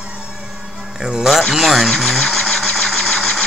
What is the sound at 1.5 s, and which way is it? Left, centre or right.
Sewing machine, centre.